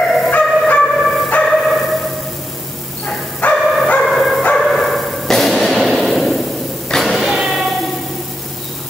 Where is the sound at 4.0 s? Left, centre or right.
Centre.